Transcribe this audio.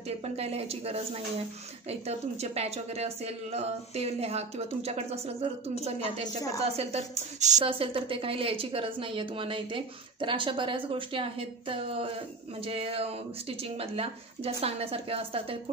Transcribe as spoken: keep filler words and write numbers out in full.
ते पण काही लिहायची गरज नाही आहे. इथं तुमचे पॅच वगैरे असेल ते लिहा, किंवा तुमच्याकडचं असेल तर तुमचं लिहा, त्यांच्याकडचं असेल तर असेल तर ते काही लिहायची गरज नाही आहे तुम्हाला इथे. तर अशा बऱ्याच गोष्टी आहेत म्हणजे स्टिचिंगमधल्या ज्या सांगण्यासारख्या असतात. ते.